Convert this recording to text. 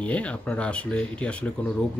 নিয়ে। আপনারা আসলে এটি আসলে কোনো রোগ।